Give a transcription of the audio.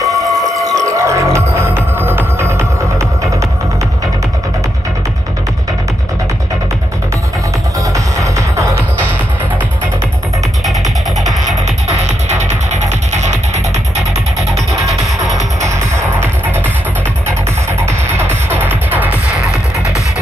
(no speech)